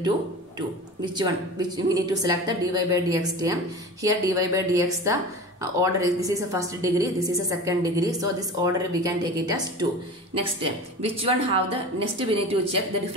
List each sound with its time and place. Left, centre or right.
1.1 s a woman's voice: centre